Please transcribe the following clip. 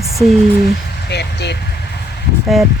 4 87 8